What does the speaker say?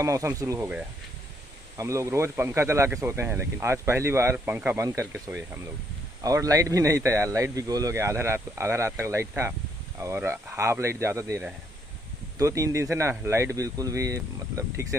मौसम शुरू हो गया। हम लोग रोज़ पंखा चला के सोते हैं, लेकिन आज पहली बार पंखा बंद करके सोए हम लोग। और लाइट भी नहीं था यार, लाइट भी गोल हो गया। आधा रात तक लाइट था और हाफ लाइट ज़्यादा दे रहे हैं। 2-3 दिन से ना लाइट बिल्कुल भी मतलब ठीक से।